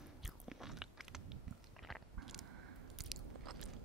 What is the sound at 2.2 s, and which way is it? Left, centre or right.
Biting, right.